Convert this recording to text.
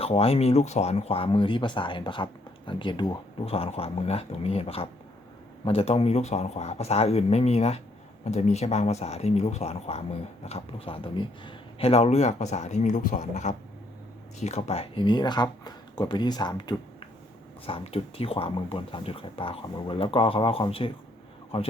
ขอให้มีลูกศรขวามือที่ภาษาเห็นปะครับ สังเกตดูลูกศรขวามือนะ ตรงนี้เห็นปะครับ มันจะต้องมีลูกศรขวาภาษาอื่นไม่มีนะ มันจะมีแค่บางภาษาที่มีลูกศรขวามือนะครับ ลูกศรตรงนี้ ให้เราเลือกภาษาที่มีลูกศรนะครับ คลิกเข้าไปทีนี้นะครับ กดไปที่3จุด 3จุดที่ขวามือบน3จุดไข่ปลาขวามือบน แล้วก็เอาคำว่าความเชื่อ